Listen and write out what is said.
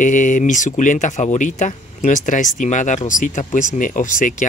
Mi suculenta favorita, nuestra estimada Rosita, pues me obsequia.